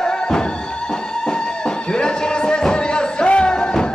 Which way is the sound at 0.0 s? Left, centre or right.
Centre.